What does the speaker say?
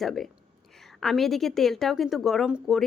যাবে। আমি এদিকে তেলটাও কিন্তু গরম করে।